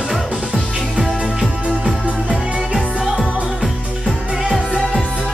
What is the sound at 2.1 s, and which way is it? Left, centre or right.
Music, right.